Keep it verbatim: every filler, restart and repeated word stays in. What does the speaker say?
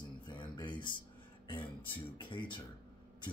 Fan base and to cater to